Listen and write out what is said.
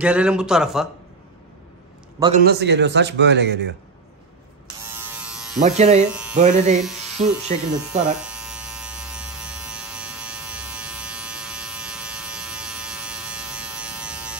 Gelelim bu tarafa. Bakın nasıl geliyor saç, böyle geliyor. Makineyi böyle değil, şu şekilde tutarak.